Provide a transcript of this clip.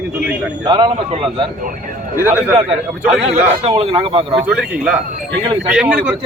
சொல்றீங்களா நீங்க? தாராளமா சொல்லலாம் சார். இது என்ன சார்? அப்படி சொல்லிருக்கீங்களா? சட்டம் ஒழுங்கு நாங்க பாக்குறோம். சொல்லிருக்கீங்களா? எங்களுக்கு சட்டம் ஒழுங்கு.